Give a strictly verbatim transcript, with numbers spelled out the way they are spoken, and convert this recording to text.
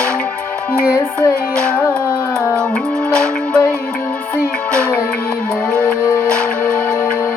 ஏசையா, உன் அன்பை ருசிக்கையிலே.